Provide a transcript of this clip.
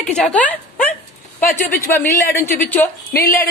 చాకు చూపించు, మీ ఇల్లు ఏడని చూపించు, మీ ఇల్లు.